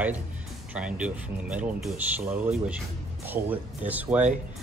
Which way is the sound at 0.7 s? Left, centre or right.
Centre.